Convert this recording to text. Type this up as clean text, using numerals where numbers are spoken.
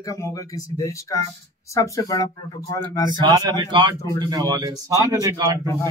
Welcome होगा किसी देश का, सबसे बड़ा प्रोटोकॉल अमेरिका। सारे रिकॉर्ड टूटने वाले, सारे रिकॉर्ड।